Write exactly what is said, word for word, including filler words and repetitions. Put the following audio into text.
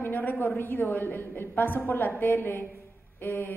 Camino recorrido, el, el, el paso por la tele, eh,